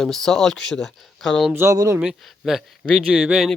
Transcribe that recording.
Sağ alt köşede kanalımıza abone olmayı ve videoyu beğenip.